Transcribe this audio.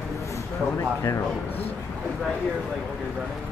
Iconic carols.